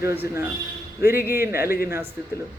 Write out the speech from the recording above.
రోజున విరిగి నలిగిన స్థితిలో.